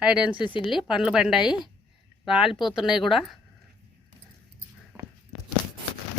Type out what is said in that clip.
హైడెన్సీ silly పండ్లు పండాయి, రాలిపోతున్నాయి కూడా.